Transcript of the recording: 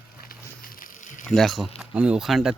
দেখো আমি ওখানটা।